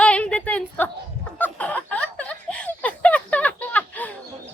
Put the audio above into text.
Дитинство.